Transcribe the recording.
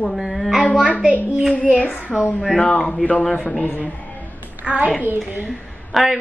I want the easiest homework. No, you don't learn from easy. I like easy. All right.